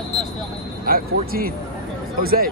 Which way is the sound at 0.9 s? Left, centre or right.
Right.